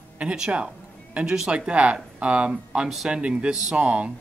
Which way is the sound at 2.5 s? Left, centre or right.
Centre.